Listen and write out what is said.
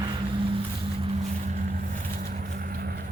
(no speech)